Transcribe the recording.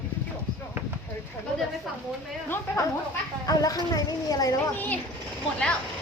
เราเดินไปฝั่งนู้นไหม นู้นไปฝั่งนู้นไป เอาแล้วข้างในไม่มีอะไรแล้วอ่ะ ไม่มีหมดแล้ว